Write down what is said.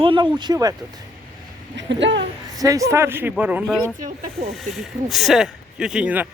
Научив этот. Да. Цей старший барон, да. Б'ється отакого собі кругом. Все, тетя Ніна.